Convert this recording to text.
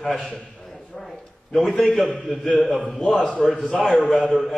Passion. That's right. Now we think of lust, or desire rather,